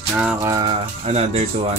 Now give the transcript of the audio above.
Nakaka another 200.